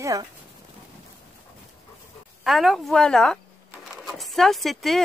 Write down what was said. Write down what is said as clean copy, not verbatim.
Hein. Alors voilà, ça c'était